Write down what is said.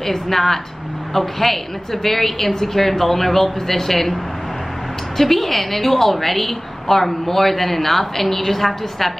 Is not okay, and it's a very insecure and vulnerable position to be in, and you already are more than enough, and you just have to step